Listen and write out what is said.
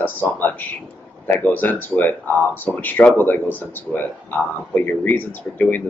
Has so much that goes into it, so much struggle that goes into it. But your reasons for doing